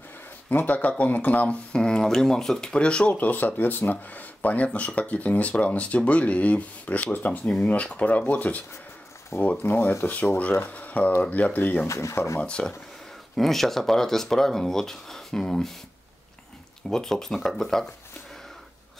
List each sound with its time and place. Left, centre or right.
0.5 s speech: left
1.7 s speech: centre
3.1 s speech: left
11.9 s speech: left
12.4 s speech: centre
13.4 s speech: centre
16.9 s speech: centre